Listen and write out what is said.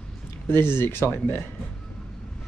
But this is the exciting bit.